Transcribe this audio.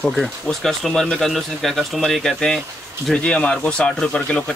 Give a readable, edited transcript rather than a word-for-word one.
Okay. उस customer में customer ये कहते हैं कि जी हमारे को 60 रुपये पर किलो।